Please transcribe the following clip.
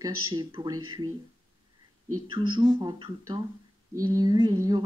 Cacher pour les fuir. Et toujours, en tout temps, il y eut et il y aura.